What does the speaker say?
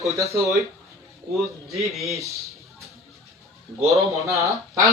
কইতাছ ওই কোন জিনিস গরম না?